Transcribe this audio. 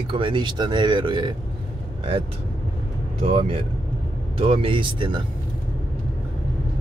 Nikome ništa ne vjeruje. Eto, to vam je istina.